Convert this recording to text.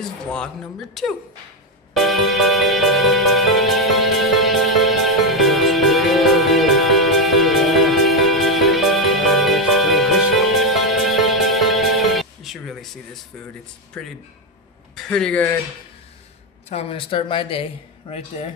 Is vlog number 2. You should really see this food. It's pretty, pretty good. So I'm gonna start my day right there.